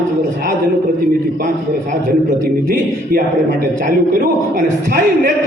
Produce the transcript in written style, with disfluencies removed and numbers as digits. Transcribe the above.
વર્ષ આ જનપ્રતિનિધિ, 5 વર્ષ આ જનપ્રતિનિધિ, એ આપણે માટે ચાલુ કર્યું અને સ્થાયી.